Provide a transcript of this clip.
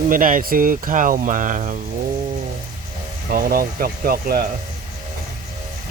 ไม่ได้ซื้อข้าวมาโอ้ ท้องร้องจอกๆแล้ว